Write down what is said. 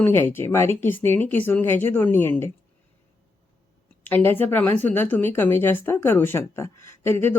घ्यायचे, बारीक किसणीने किसून घ्यायचे दोन्ही अंडे. अंड्याचं प्रमाणसुद्धा तुम्ही कमी जास्त करू शकता. तर इथे.